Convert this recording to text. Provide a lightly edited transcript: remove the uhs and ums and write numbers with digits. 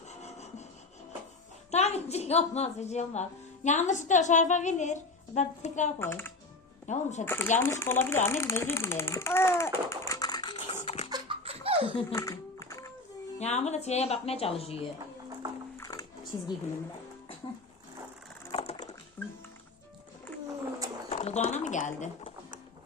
Tamam, bir şey olmaz, bir şey olmaz. Yanlışlıkla çarpabilir. Ben tekrar koy. Ne olmuş? Yanlışlık olabilir anneciğim, özür dilerim. Yağmur da şeye bakmaya çalışıyor. Çizgi filmine. Dudağına mı geldi?